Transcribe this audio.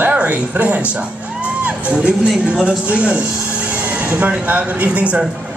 Larry Regencia. Good evening, Dipolog Stringers. Good morning, good evening, sir.